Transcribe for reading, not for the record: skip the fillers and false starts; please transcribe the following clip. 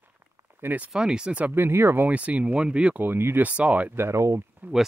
And it's funny, since I've been here, I've only seen one vehicle, and you just saw it, that old West.